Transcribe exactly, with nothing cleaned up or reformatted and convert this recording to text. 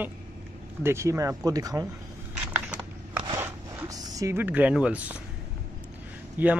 देखिए मैं आपको दिखाऊं, सीविड ग्रैनुअल्स, ये।